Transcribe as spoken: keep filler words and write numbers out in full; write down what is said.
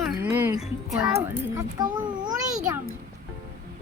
রে কি করা রে। আজকে আমি মরেই যাব।